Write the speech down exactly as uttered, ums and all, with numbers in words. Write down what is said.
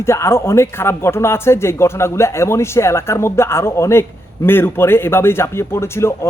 আরো অনেক খারাপ ঘটনা আছে, যে ঘটনাগুলো এমনই সে এলাকার মধ্যে আরো অনেক মেয়ের উপরে এভাবেই ঝাঁপিয়ে পড়েছিল।